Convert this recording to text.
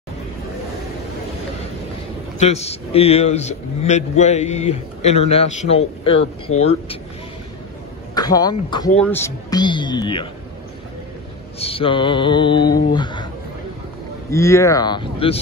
This is Midway International Airport, Concourse B. So, yeah, this